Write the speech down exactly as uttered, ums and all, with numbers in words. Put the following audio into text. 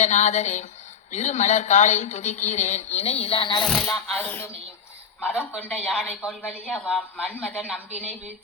நாதரே, இருமலர் காலில் துதிக்கிறேன். இணையிலா நலமெல்லாம் அருளுமே. மதம் கொண்ட யானை போல் வலியவாம் மன்மதன் அம்பினை வீழ்த்தி.